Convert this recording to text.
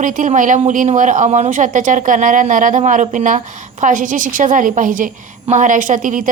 येथील महिला मुलींवर अमानुष अत्याचार करणाऱ्या नराधम आरोपींना फाशीची शिक्षा झाली पाहिजे. महाराष्ट्रातील इतर.